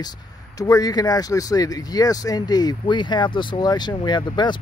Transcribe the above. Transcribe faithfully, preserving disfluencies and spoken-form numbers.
To where you can actually see that, yes, indeed, we have the selection. We have the best.